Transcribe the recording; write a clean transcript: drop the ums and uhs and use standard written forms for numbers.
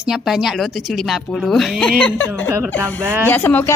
Banyak loh 750. Amin, semoga bertambah. Ya, semoga.